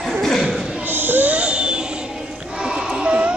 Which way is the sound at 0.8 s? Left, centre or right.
Right.